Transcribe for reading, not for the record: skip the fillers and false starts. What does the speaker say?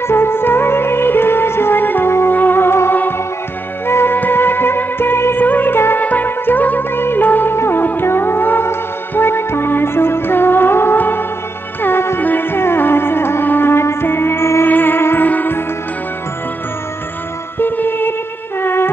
สดใส ดูชวนมอง งามตาจับใจสวยดังบรรจงให้ลงนอบน้อมวัดป่าสุขพร้อม ธรรมชาติสะอาดแสน พินิจหา